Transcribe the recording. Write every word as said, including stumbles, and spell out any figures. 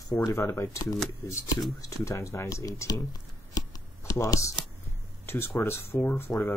four divided by two is two. two times nine is eighteen, plus two squared is four. four divided